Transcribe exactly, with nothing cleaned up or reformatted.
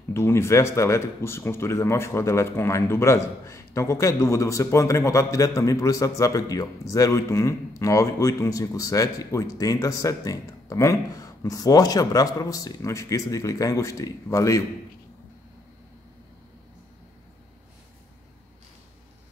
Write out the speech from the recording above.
Do Universo da Elétrica, curso de consultoria da maior escola de elétrica online do Brasil. Então, qualquer dúvida, você pode entrar em contato direto também por esse WhatsApp aqui, ó, zero oito um, nove oito um cinco sete, oito zero sete zero, tá bom? Um forte abraço para você. Não esqueça de clicar em gostei. Valeu!